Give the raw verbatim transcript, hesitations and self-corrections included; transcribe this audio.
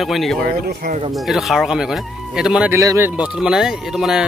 কয় নেকি বাৰু? এইটো? এইটো সাৰ কামে। এইটো সাৰৰ কামে কৰে। এইটো মানে দিলে বস্তুটো মানে এইটো মানে।